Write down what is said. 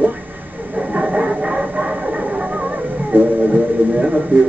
What?